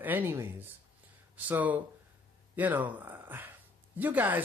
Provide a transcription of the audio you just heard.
Anyways, so, you know, you guys.